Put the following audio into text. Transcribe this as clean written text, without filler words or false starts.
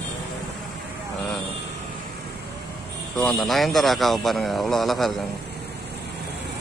So அந்த நயன்தாரா அக்காவை பாருங்கள், அவ்வளோ அழகாக இருக்காங்க.